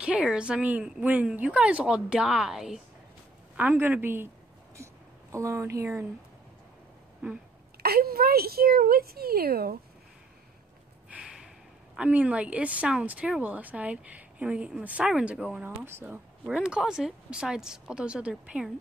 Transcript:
Cares? I mean, when you guys all die, I'm gonna be alone here and... I'm right here with you. I mean, like, it sounds terrible outside, and the sirens are going off, so we're in the closet, besides all those other parents.